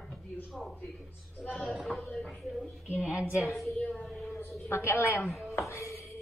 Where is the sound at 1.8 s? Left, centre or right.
Centre.